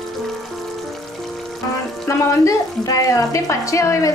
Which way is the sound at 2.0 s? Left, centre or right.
Left.